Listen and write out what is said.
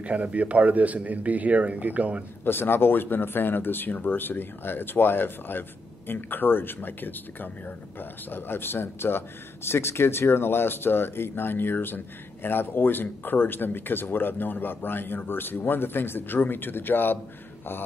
Kind of be a part of this and be here and get going. Listen, I've always been a fan of this university. It's why I've encouraged my kids to come here in the past. I've sent 6 kids here in the last 8-9 years, and I've always encouraged them because of what I've known about Bryant University. One of the things that drew me to the job